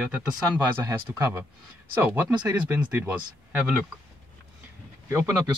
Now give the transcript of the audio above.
That the Sunvisor has to cover. So what Mercedes-Benz did was, have a look. If you open up your